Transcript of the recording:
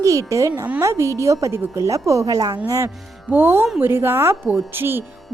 நம்ம வீடியோ பதிவுக்குள்ளே போகலாங்க. ஓம் முருகா போற்றி.